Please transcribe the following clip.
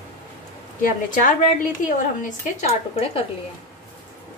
ये हमने 4 ब्रेड ली थी और हमने इसके 4 टुकड़े कर लिए।